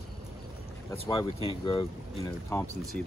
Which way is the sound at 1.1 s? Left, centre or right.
Centre.